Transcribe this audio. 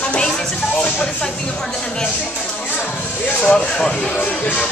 Amazing. So tell us what it's like being a part of the NBA. It's a lot of fun. You know.